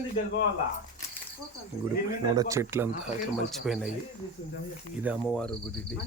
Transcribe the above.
గుడి పైన కూడా చెట్లు అంతా ఇట్లా మలిచిపోయినాయి. ఇది అమ్మవారి గుడి. ఇది.